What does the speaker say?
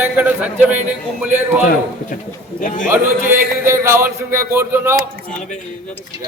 వెంకట సత్యవేణి గుమ్ములేరు వారు వచ్చి వేదిక దగ్గర రావాల్సిందిగా కోరుతున్నాం.